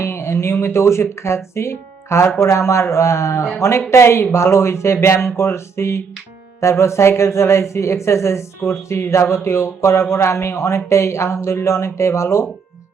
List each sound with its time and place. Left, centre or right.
0.0 s speech: left